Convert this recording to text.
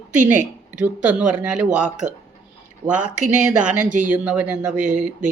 രുത്തെന്ന് പറഞ്ഞാൽ വാക്ക്, വാക്കിനെ ദാനം ചെയ്യുന്നവൻ എന്ന പേരിൽ.